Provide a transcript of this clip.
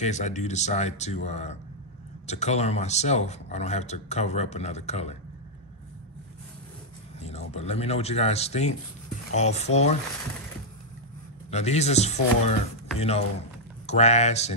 Case I do decide to color myself, I don't have to cover up another color. You know, but let me know what you guys think. All four. Now these is for, you know, grass and